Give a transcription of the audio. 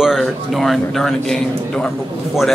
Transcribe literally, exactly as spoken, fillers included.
During during the game, during before that.